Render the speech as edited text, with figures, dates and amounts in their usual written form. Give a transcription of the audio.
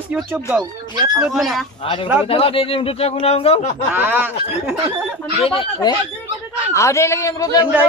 YouTube gaw. I-upload mo na. Ah, di ko di di ko naong gaw. Ah. Di. Ah, di lagi mo. Inday.